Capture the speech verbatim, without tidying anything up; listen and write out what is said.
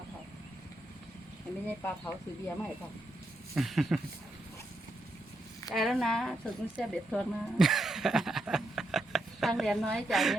เผา ให้ไม่ใช่ปลาเผาซื้อเบียร์มาให้พ่อ ไกลแล้วนะถึงเสียเบ็ดทวงนะ ทางเรียนน้อยจากนี้